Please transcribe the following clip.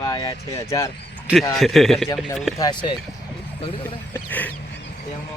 આયા છે 1000 જેમ નવું થશે. તેમાં.